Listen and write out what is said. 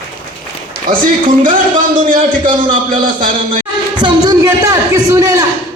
अशी खुणगाठ बांधून या ठिकाणून आपल्याला साऱ्यांना समजून घेतात की सुनेला.